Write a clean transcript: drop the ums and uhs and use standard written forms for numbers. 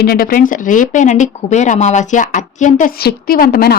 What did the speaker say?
ఏంటంటే ఫ్రెండ్స్, రేపేనండి కుబేర అమావాస్య, అత్యంత శక్తివంతమైన